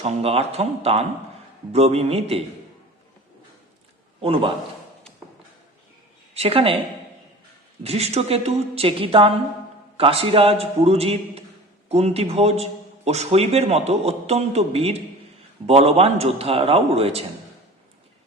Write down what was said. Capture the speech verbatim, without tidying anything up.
সংজ্ঞার্থং তান ব্রবীমি তে। অনুবাদ। সেখানে ধৃষ্টকেতু, চেকিতান, কাশীরাজ, পুরুজিৎ, কুন্তিভোজ ও শৈবের মতো অত্যন্ত বীর বলবান যোদ্ধারাও রয়েছেন।